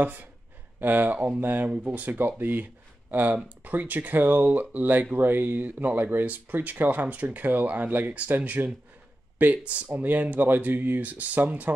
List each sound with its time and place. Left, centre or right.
0.0 s speech: right